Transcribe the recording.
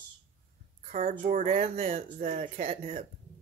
Cardboard and the catnip.